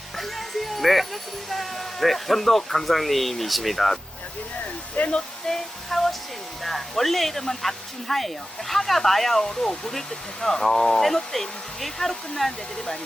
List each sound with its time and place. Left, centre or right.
0.2 s speech: centre
4.9 s speech: left
5.5 s speech: centre